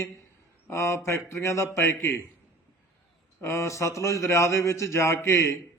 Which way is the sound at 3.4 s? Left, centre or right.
Left.